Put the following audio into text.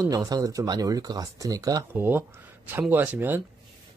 영상들을 좀 많이 올릴 것 같으니까 그거 참고하시면.